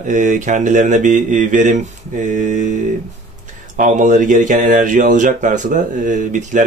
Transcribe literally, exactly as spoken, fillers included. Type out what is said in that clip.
Kendilerine bir verim almaları gereken enerjiyi alacaklarsa da bitkiler.